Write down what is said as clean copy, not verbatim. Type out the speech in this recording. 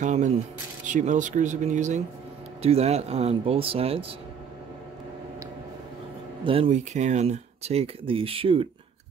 Common sheet metal screws we've been using. Do that on both sides. Then we can take the chute.